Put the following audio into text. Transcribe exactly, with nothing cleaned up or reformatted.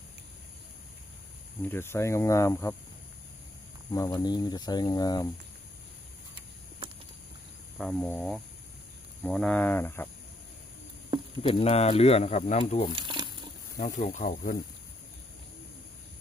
มีแต่ไซส์งามๆครับ มาวันนี้มีแต่ไซส์งามๆปลาหมอ หมอนานะครับ มันเป็นนาเรือนะครับ น้ำท่วม น้ำท่วมเข้าขึ้น